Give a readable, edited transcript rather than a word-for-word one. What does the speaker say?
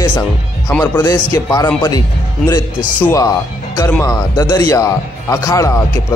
संग हमर प्रदेश के पारंपरिक नृत्य सुआ, कर्मा, ददरिया, अखाड़ा के।